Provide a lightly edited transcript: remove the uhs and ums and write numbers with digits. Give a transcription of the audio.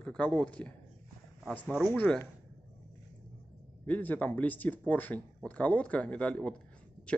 Колодки. А снаружи, видите, там блестит поршень. Вот колодка, медаль, вот.